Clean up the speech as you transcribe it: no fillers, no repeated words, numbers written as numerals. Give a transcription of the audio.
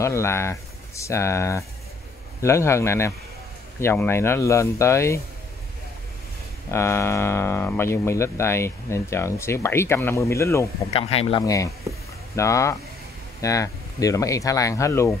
Là lớn hơn nè anh em. Dòng này nó lên tới bao nhiêu ml đây, nên chọn xíu 750 ml luôn, 125 ngàn đó nha, đều là made in Thái Lan hết luôn.